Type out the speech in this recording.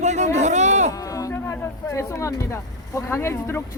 죄송합니다. 더 강해지도록.